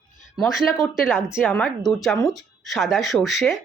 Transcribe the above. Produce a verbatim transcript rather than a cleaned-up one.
মশলা করতে লাগছে আমার দু চামচ সাদা সর্ষে।